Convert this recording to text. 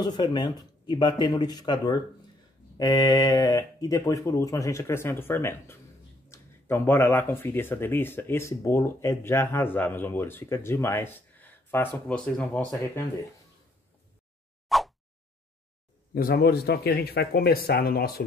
O fermento e bater no liquidificador. E depois, por último, a gente acrescenta o fermento. Então, bora lá conferir essa delícia. Esse bolo é de arrasar, meus amores. Fica demais. Façam que vocês não vão se arrepender. Meus amores, então aqui a gente vai começar no nosso